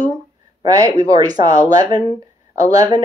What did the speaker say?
Right? We've already saw 11